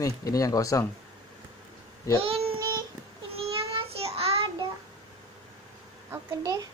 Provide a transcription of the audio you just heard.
Nih, ini yang kosong. Ya. Ininya masih ada. Oke deh.